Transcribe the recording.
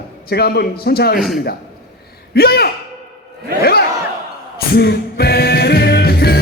제가 한번 선창하겠습니다. 위하여! 대박! 축배를.